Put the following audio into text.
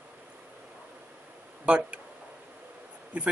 But if I